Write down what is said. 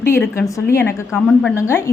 எப்படி இருக்குன்னு சொல்லி எனக்கு கமெண்ட் பண்ணுங்கள்.